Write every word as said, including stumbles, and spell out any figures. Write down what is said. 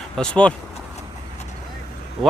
First ball.